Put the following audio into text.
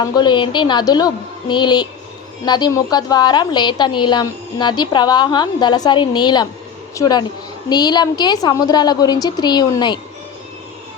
రంగులు ఏంటి? నదులు నీలి, నది ముఖద్వారం లేత నీలం, నది ప్రవాహం దళసరి నీలం. చూడండి, నీలంకే సముద్రాల గురించి 3 ఉన్నాయి.